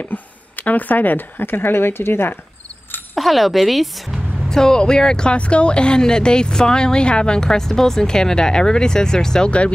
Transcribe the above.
I'm excited. I can hardly wait to do that. Hello, babies. So we are at Costco and they finally have Uncrustables in Canada. Everybody says they're so good.